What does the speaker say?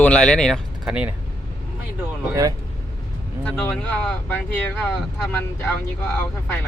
โดนอะไรเลยนี่เนาะคันนี้เนี่ย ไม่โดนหรอก ใช่ไหม ถ้าโดนก็บางทีก็ถ้ามันจะเอางี้ก็เอาแค่ไฟ